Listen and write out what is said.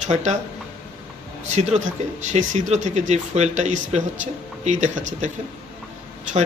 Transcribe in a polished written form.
6টা ছিদ্র থাকে, সেই ছিদ্র থেকে যে ফুয়েলটা স্প্রে হচ্ছে এই দেখাচ্ছে, দেখেন।